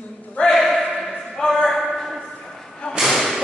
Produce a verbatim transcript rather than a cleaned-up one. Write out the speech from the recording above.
Break! Over.